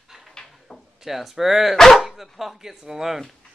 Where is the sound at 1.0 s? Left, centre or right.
Centre.